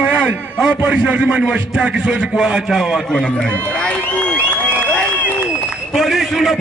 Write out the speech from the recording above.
Mayai. Hawa polisi lazima niwashtaki, siwezi kuwaacha hawa watu wa namna hii. Polisi.